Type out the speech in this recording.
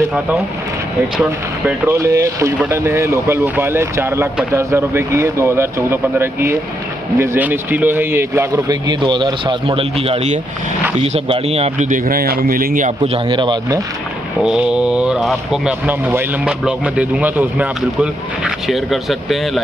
दिखाता हूँ। Axon petrol है, पुश बटन है, लोकल भोपाल है, 4,50,000 रुपये की है, 2014-15 की है। ये जेन स्टीलो है, ये 1 लाख रुपए की है, 2007 मॉडल की गाड़ी है। तो ये सब गाड़ियाँ आप जो देख रहे हैं यहाँ पे मिलेंगी आपको जहांगीराबाद में। और आपको मैं अपना mobile number blog में दे दूँगा, तो उसमें आप बिल्कुल शेयर कर सकते हैं।